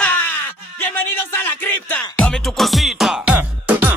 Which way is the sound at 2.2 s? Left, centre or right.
Centre.